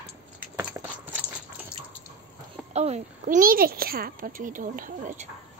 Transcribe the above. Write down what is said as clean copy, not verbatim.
Oh, we need a cap, but we don't have it.